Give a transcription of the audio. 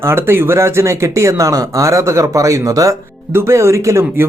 അടുത്ത യുവരാജിനെ കിട്ടിയെന്നാണ് ആരാധകർ പറയുന്നത്. ദുബെ ഒരിക്കലും.